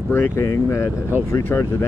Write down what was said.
Braking that helps recharge the